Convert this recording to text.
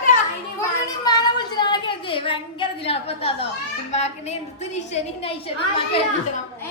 കുഞ്ഞുണ്ണി ഇമ്മാനെ വിളിച്ചിട്ടാണ് കരുതിയേ. ഭയങ്കര ഇതിലാണ്. അപ്പൊ എന്താന്നോ, ഇമ്മാക്കിനെ എന്ത് നിശനി നൈശനി ഇമ്മാക്ക് ഏൽപ്പിച്ചണം.